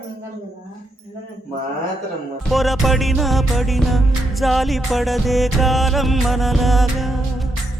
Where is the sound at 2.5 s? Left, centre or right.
Centre.